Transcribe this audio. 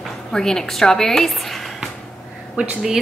Organic strawberries, which these